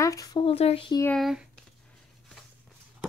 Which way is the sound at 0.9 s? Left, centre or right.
Left.